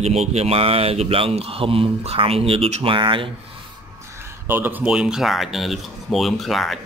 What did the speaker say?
ជាមួយគ្នាមកយប់ឡើងខំខំគ្នាដូចឆ្មាអញ្ចឹងរហូតដល់ក្មួយខ្ញុំខ្លាចហ្នឹងក្មួយខ្ញុំខ្លាច។